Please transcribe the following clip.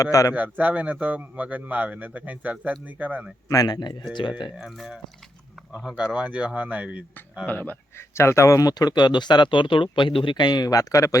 કરતા રહે. ચર્ચા આવે ને તો મગજમાં આવે ને, તો કઈ ચર્ચા જ નહીં કરે ને. નહીં, સાચી વાત છે. અને કરવા જે હા ના આવી આવે. બરાબર, ચાલ તો હવે હું થોડુંક દોસ્તારા તોડ થોડું, પછી દુસરી કઈ વાત કરે પછી.